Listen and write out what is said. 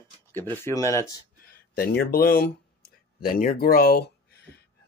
Give it a few minutes. Then your bloom, then your grow.